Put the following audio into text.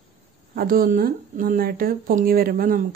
അതൊന്ന് നന്നായിട്ട് പൊങ്ങി വരുമ്പോൾ നമുക്ക്